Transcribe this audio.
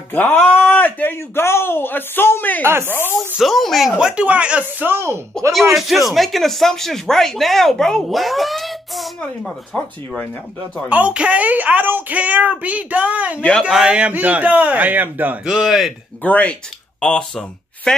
God, there you go. Assuming, bro. Assuming? What do I assume? What do I You was just making assumptions right now, bro. What? Oh, I'm not even about to talk to you right now. I'm done talking to you. Okay, I don't care. Be done, nigga. Yep, I am Be done. I am done. Good. Great. Awesome.